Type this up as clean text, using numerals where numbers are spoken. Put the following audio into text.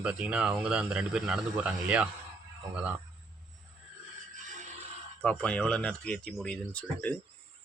பார்த்தீங்கன்னா அவங்க தான் அந்த ரெண்டு பேரும் நடந்து போகிறாங்க இல்லையா, அவங்க தான். பார்ப்போம் எவ்வளோ நேரத்துக்கு ஏற்றி முடியுதுன்னு சொல்லிட்டு.